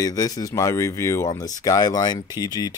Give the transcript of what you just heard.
This is my review on the Skyline TGT.